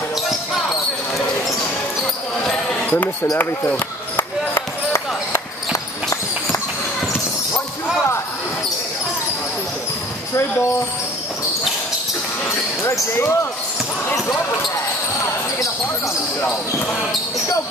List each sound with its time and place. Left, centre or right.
2.5 s basketball bounce: centre
4.2 s basketball bounce: left
13.2 s speech: left